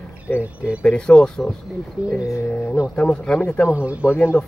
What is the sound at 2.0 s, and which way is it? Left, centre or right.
Speech, left.